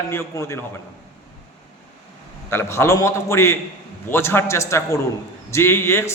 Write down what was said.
নিয়োগ কোনোদিন হবে না। তাহলে ভালো মতো করে বোঝার চেষ্টা করুন যে এই এক্স।